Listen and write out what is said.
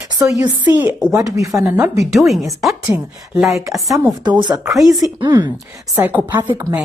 So you see, what we finna not be doing is acting like some of those crazy, psychopathic men.